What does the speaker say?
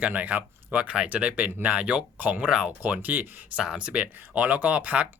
กันหน่อยครับ ว่าใครจะได้เป็นนายกของเราคนที่ 31อ๋อแล้วก็พรรค